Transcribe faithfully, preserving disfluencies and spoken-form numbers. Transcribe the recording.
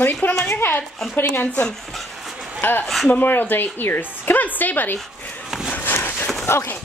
Let me put them on your head. I'm putting on some uh, Memorial Day ears. Come on, stay, buddy. Okay.